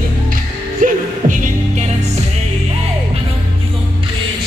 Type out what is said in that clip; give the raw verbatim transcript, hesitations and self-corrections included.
Even gotta say it. I know you gon' wish.